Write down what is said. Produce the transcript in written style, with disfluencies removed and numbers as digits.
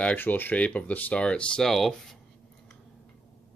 Actual shape of the star itself.